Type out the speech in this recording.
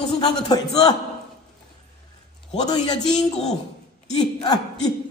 松松他的腿子，活动一下筋骨。1、2、1。